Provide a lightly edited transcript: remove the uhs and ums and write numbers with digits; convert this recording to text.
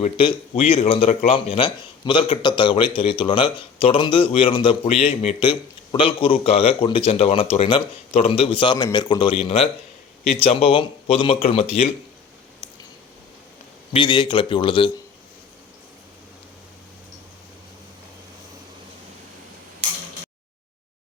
விட்டு உயிர் இழந்திருக்கலாம் என முதற்கட்ட தகவலை தெரிவித்துள்ளனர். தொடர்ந்து உயிரிழந்த புலியை மீட்டு உடல்கூறுக்காக கொண்டு சென்ற வனத்துறையினர் தொடர்ந்து விசாரணை மேற்கொண்டு வருகின்றனர். இச்சம்பவம் பொதுமக்கள் மத்தியில் பீதியை கிளப்பியுள்ளது.